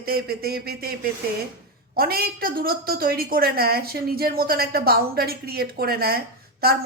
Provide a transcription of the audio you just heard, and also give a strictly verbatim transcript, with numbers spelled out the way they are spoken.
পেতে পেতে পেতে অনেকটা দূরত্ব তৈরি করে নেয়, সে নিজের মতন একটা বাউন্ডারি ক্রিয়েট করে নেয় তার।